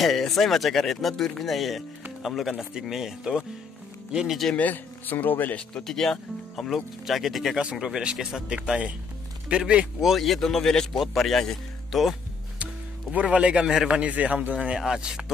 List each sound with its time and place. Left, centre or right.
0.0 s a man's voice: centre
4.6 s a man's voice: left
5.9 s a man's voice: centre
7.8 s a man's voice: centre
10.0 s a man's voice: centre
13.1 s a man's voice: centre